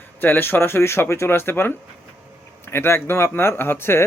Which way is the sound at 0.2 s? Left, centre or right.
Left.